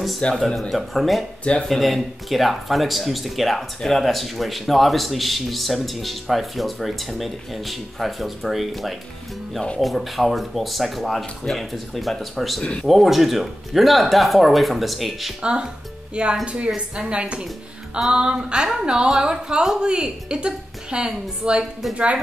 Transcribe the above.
Definitely. The permit, Definitely. And then get out. Find an excuse to get out. Get out of that situation. Now, obviously, she's 17. She probably feels very timid, and she probably feels very, like, overpowered both psychologically and physically by this person. What would you do? You're not that far away from this age. Yeah, I'm 2 years, I'm 19. I don't know. I would probably, it depends. Like, the driver.